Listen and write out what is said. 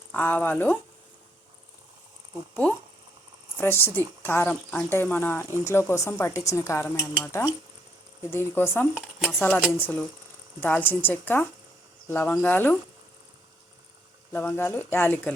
ఆవాలు, ఉప్పు, ఫ్రెష్ది కారం, అంటే మన ఇంట్లో కోసం పట్టించిన కారమే అన్నమాట. దీనికోసం మసాలా దినుసులు దాల్చిన చెక్క, లవంగాలు, యాలకులు.